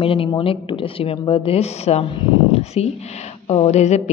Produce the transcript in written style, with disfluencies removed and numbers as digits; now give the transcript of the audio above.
Made a mnemonic to just remember this. See, there is a